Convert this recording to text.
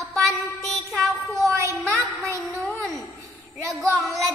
Apanty khou khuay makmei nunc, Ravguangc